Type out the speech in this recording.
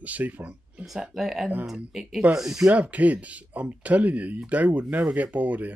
seafront. Exactly, and but if you have kids, I'm telling you, they would never get bored here.